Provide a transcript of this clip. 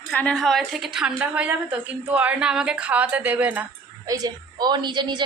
ফ্যানের হাওয়ায় থেকে ঠান্ডা হয়ে যাবে তো, কিন্তু অর্ণা আমাকে খাওয়াতে দেবে না। ওই যে ও নিজে নিজে।